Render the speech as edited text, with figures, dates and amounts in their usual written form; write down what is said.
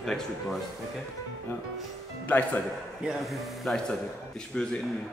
Backstreet Boys. Okay. Ja. Gleichzeitig. Ja, okay. Gleichzeitig. Ich spüre sie in mir.